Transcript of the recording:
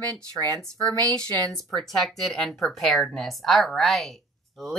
Transformations, protected and preparedness. All right.